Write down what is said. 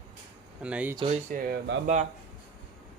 અને એ જોઈ છે બાબા.